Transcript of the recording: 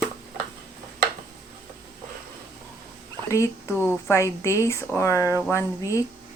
3 to 5 days or 1 week.